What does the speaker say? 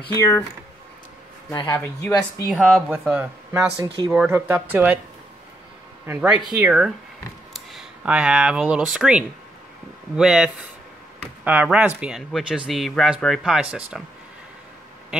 Here, and I have a USB hub with a mouse and keyboard hooked up to it. And right here, I have a little screen with Raspbian, which is the Raspberry Pi system.